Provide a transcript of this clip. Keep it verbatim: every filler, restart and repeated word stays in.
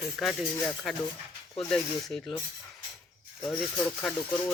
કાઢીને આ ખાડો ખોદાઈ ગયો છે એટલો, તો હજી થોડોક ખાડો કરવો.